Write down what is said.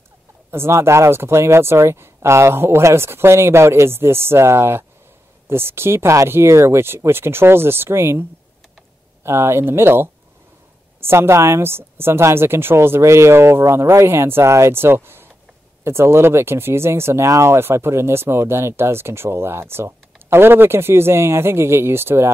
It's not that I was complaining about, sorry. What I was complaining about is this keypad here, which controls the screen in the middle. Sometimes it controls the radio over on the right-hand side, so it's a little bit confusing. So now if I put it in this mode, then it does control that. So a little bit confusing. I think you get used to it.